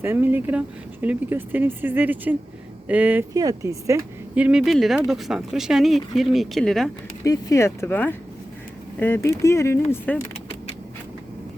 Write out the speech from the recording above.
Miligram. Şöyle bir göstereyim sizler için. Fiyatı ise 21 lira 90 kuruş, yani 22 lira bir fiyatı var. Bir diğer ürün ise.